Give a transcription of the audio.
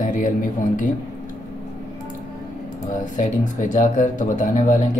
हैं Realme phone की settings पे जाकर। तो बताने वाले हैं कि।